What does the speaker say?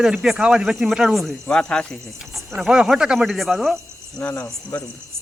રૂપિયા ખાવાથી વચ્ચે મટાડવું છે. વાત હાચી છે. અને 100% મટી જાય પાછો. ના ના, બરોબર.